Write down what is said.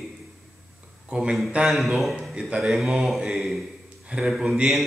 Comentando, estaremos respondiendo.